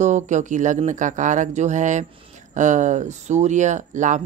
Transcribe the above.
क्योंकि लग्न का कारक जो है सूर्य लाभ।